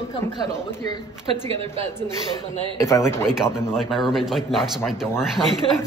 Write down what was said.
Come cuddle with your put together beds in the middle of the night. If I like wake up and like my roommate like knocks on my door, like,